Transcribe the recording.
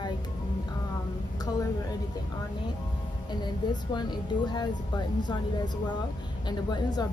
Like colors or anything on it. And then this one, it do has buttons on it as well, and the buttons are